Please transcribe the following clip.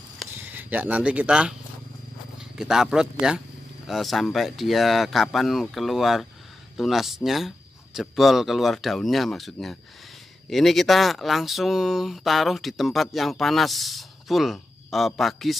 Ya, nanti kita upload ya, sampai dia kapan keluar tunasnya, jebol keluar daunnya maksudnya. Ini kita langsung taruh di tempat yang panas full, pagi.